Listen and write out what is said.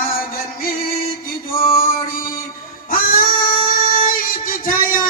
जन्मीची जोडी आईची छाया.